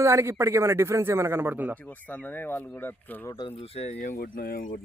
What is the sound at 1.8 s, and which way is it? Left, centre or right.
Speech, left.